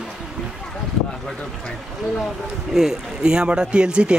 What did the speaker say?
ए यहाँबाट तेल चाहिँ त्यहाँ।